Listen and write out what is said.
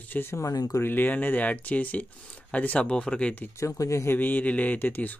వచ్చేసి మనం ఇంకో రిలే అనేది యాడ్ చేసి అది సబ్ ఊఫర్కి అయితే ఇచ్చాం. కొంచెం హెవీ రిలే అయితే తీసుకు.